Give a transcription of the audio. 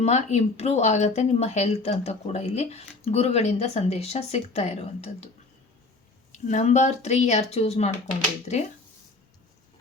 Improve ಆಗುತ್ತೆ ನಿಮ್ಮ health ಅಂತ ಕೂಡ ಇಲ್ಲಿ ಗುರುಗಳಿಂದ ಸಂದೇಶ ಸಿಗ್ತಾ ಇರುವಂಥದ್ದು. ನಂಬರ್ 3 ಯಾರು ಚೂಸ್ ಮಾಡ್ಕೊಂಡಿದ್ರಿ?